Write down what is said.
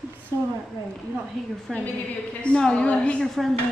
It's so not right. You don't hate your friends. Let me give you a kiss. No, you don't hate your friends.